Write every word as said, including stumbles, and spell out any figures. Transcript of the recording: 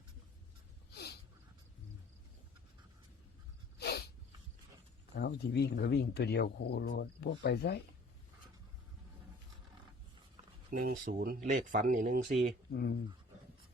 เอาที่วิ่งก็วิ่งตัวเดียวโคโลดบ่ไปไส หนึ่งศูนย์เลขฝันนี่หนึ่งสี่ อืม